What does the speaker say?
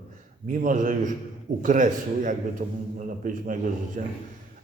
Mimo że już u kresu, jakby to można powiedzieć, mojego życia,